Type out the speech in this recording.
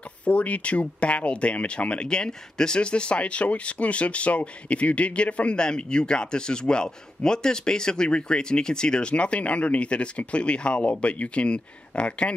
42 battle damage helmet. Again, this is the Sideshow exclusive, so if you did get it from them, you got this as well. What this basically recreates, and you can see there's nothing underneath it, it's completely hollow, but you can kind